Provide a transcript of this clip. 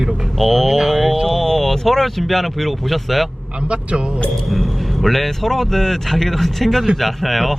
브이로그. 오, 설월 준비하는 브이로그 보셨어요? 안 봤죠. 원래 서로는 자기도 챙겨주지 않아요.